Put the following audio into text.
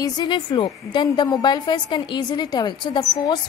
Easily flow, then the mobile phase can easily travel. So the force